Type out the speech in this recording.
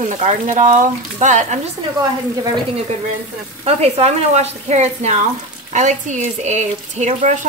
In the garden at all, but I'm just going to go ahead and give everything a good rinse. Okay, so I'm going to wash the carrots now. I like to use a potato brush.